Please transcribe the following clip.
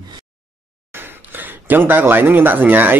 អញ្ចឹងតើកន្លែងហ្នឹងយើងដាក់សញ្ញាអី?